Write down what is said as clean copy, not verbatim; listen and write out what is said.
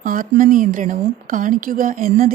ആത്മനിയന്ത്രണവും കാണിക്കുക.